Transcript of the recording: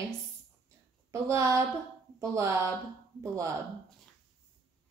Blub, blub, blub.